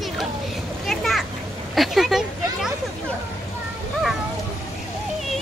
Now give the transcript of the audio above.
Get up. I can't even get out of here.